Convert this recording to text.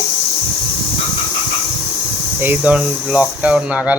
এই ধরন লকটা ওর নাগাল।